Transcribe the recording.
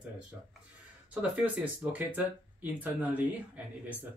As well. So the fuse is located internally and it is the